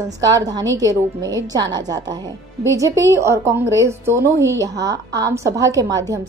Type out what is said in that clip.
संस्कारधानी के रूप में जाना जाता है। बीजेपी और कांग्रेस दोनों ही यहाँ आम सभा के माध्यम।